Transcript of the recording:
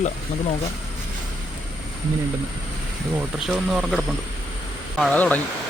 നമുക്ക് നോക്കാം എങ്ങനെയുണ്ടെന്ന്. ഇത് വാട്ടർ ഷോ എന്ന് പറഞ്ഞ കിടപ്പുണ്ട്. മഴ തുടങ്ങി.